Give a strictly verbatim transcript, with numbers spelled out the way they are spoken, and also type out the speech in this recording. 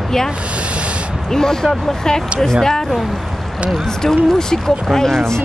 Ja. Iemand had me gek, dus Ja. daarom. Dus toen moest ik opeens.